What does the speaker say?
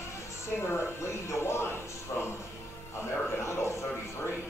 Singer Lee DeWyze from American Idol 33.